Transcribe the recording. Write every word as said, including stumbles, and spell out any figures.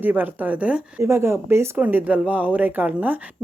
ಬರ್ತಾ ಇದೆ. ಇವಾಗ ಬೇಯಿಸ್ಕೊಂಡಿದ್ವಲ್ವ ಅವರೆಕಾಳನ್ನ.